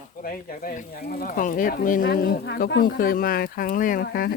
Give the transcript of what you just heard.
ผู้ใดอยากได้หยังมาลอง ของเอดมินก็เพิ่งเคยมาครั้งแรกนะคะ